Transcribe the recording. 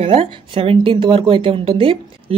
కదా, 17th వరకు అయితే ఉంటుంది.